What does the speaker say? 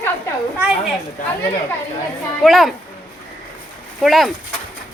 കുളം, കുളം.